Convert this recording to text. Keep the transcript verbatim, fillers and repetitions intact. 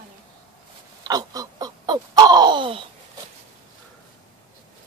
Oh, oh, oh, oh, oh!